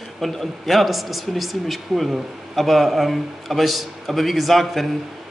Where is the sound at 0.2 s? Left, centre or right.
Centre.